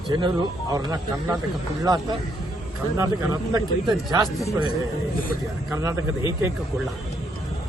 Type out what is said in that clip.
ಜನರು ಅವ್ರನ್ನ ಕರ್ನಾಟಕ ಕುಳ್ಳ ಅಂತ, ಕರ್ನಾಟಕ ರತ್ನಕ್ಕಿಂತ ಜಾಸ್ತಿ ಇದು ಕೊಟ್ಟಿದ್ದಾರೆ. ಕರ್ನಾಟಕದ ಏಕೈಕ ಕುಳ್ಳ.